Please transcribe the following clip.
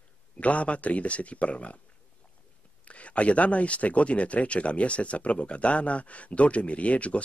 Glava 31. A 11. godine trećega mjeseca prvoga dana dođe mi riječ.